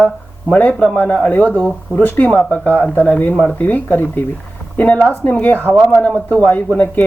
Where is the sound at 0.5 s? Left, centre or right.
Left.